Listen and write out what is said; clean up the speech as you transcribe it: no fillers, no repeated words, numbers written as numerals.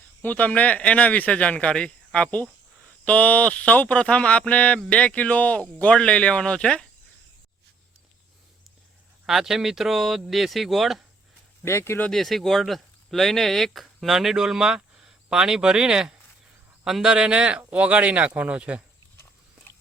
હું તમને એના વિશે જાણકારી આપું. તો સૌ પ્રથમ આપને 2 કિલો ગોળ લઈ લેવાનો છે. આ છે મિત્રો દેશી ગોળ. 2 કિલો દેશી ગોળ લઈને એક નાની ડોલમાં પાણી ભરીને અંદર એને ઓગાળી નાખવાનો છે.